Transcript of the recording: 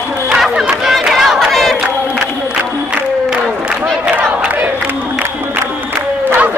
স্বাস্থ্যমন্ত্রীর ঘেরাও হবে।